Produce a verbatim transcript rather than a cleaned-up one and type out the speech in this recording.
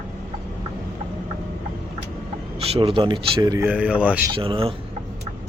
Şuradan içeriye yavaşça.